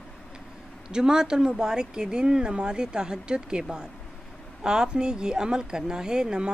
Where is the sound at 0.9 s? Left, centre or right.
Centre.